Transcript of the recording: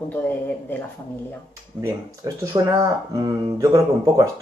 De la familia. Bien, esto suena, yo creo que un poco a